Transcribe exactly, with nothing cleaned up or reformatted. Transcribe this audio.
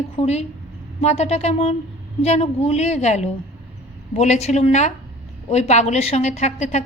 খুড়ি, মাথাটা কেমন যেন গুলিয়ে গেল। বলেছিলুম না ওই পাগলের সঙ্গে থাকতে থাকতে।